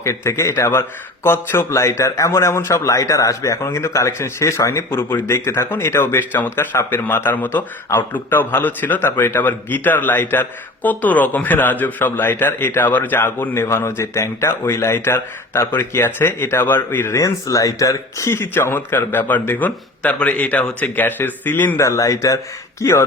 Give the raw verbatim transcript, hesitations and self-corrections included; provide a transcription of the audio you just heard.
Pocket থেকে। এটা আবার কচ্ছপ লাইটার, এমন এমন সব লাইটার আসবে। এখনো কিন্তু কালেকশন শেষ হয়নি, পুরোপুরি দেখতে থাকুন। এটাও বেশ চমৎকার, সাপের মাথার মতো, আউটলুকটাও ভালো ছিল। তারপর এটা আবার গিটার লাইটার, কত রকমের আজব সব লাইটার। এটা আবার ওই যে আগুন নেভানো যে ট্যাঙ্কটা, ওই লাইটার। তারপরে কি আছে, এটা আবার ওই রেঞ্জ লাইটার, কি চমৎকার ব্যাপার দেখুন। তারপরে এটা হচ্ছে গ্যাসের সিলিন্ডার লাইটার, কি।